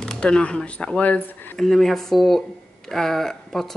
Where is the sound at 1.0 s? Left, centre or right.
Left.